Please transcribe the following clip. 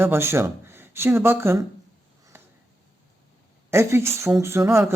Başlayalım. Şimdi bakın, fx fonksiyonu.